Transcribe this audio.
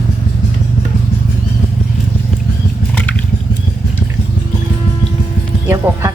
เดี๋ยวพวกผัก